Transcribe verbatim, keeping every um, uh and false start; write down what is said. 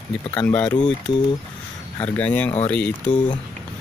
Di Pekanbaru itu harganya yang ori itu.